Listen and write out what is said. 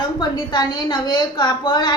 पंडिताने नवे कापड.